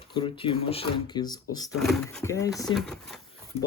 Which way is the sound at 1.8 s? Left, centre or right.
Centre.